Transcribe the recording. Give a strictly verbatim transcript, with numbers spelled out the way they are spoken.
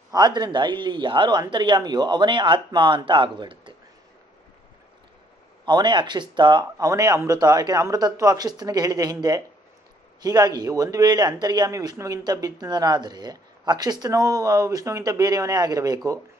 ಆದ್ದರಿಂದ ಇಲ್ಲಿ ಯಾರು ಅಂತರ್ಯಾಮಿಯೋ ಅವನೇ ಆತ್ಮ ಅಂತ ಆಗಿಬಿಡುತ್ತೆ. ಅವನೇ ಅಕ್ಷಿಸ್ತ, ಅವನೇ ಅಮೃತ. ಯಾಕೆಂದರೆ ಅಮೃತತ್ವ ಅಕ್ಷಿಸ್ತನಿಗೆ ಹೇಳಿದೆ ಹಿಂದೆ. ಹೀಗಾಗಿ ಒಂದು ವೇಳೆ ಅಂತರ್ಯಾಮಿ ವಿಷ್ಣುವಿಗಿಂತ ಭಿನ್ನನಾದರೆ ಅಕ್ಷಿಸ್ತನೂ ವಿಷ್ಣುವಿಗಿಂತ ಬೇರೆಯವನೇ ಆಗಿರಬೇಕು.